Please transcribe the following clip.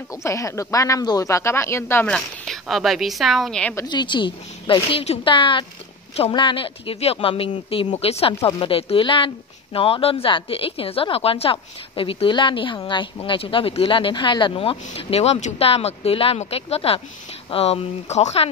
Cũng phải được 3 năm rồi và các bác yên tâm là bởi vì sao nhà em vẫn duy trì. Bởi khi chúng ta trồng lan ấy, thì cái việc mà mình tìm một cái sản phẩm mà để tưới lan nó đơn giản tiện ích thì nó rất là quan trọng. Bởi vì tưới lan thì hàng ngày, một ngày chúng ta phải tưới lan đến 2 lần đúng không? Nếu mà chúng ta mà tưới lan một cách rất là khó khăn.